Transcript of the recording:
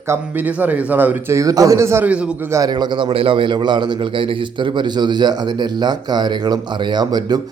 Company സർവീസാണ് അവർ ചെയ്തിട്ടുള്ളത്. അതിന്റെ സർവീസ് ബുക്കും കാര്യങ്ങളൊക്കെ നമ്മുടെ കയ്യിൽ അവൈലബിൾ ആണ്. നിങ്ങൾക്ക് അതിന്റെ ഹിസ്റ്ററി പരിശോധിച്ചാൽ അതിന്റെ എല്ലാ കാര്യങ്ങളും അറിയാൻ പറ്റും.